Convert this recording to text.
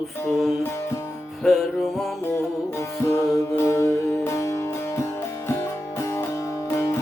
Dostum ferman olsa da.